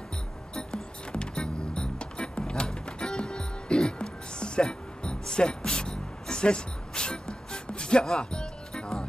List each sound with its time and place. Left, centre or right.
1.1 s music: centre